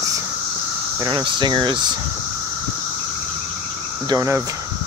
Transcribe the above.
They don't have stingers, don't have